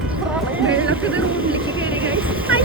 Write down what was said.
വെള്ളമൊക്കെ ഇത് റൂമിലേക്ക് കയറി ഗൈസ്.